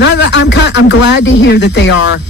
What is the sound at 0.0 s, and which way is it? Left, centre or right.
Speech, left.